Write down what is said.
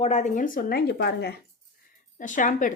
போடாதீங்கன்னு சொன்னேன். இங்கே பாருங்கள், ஷாம்பு எடுத்து.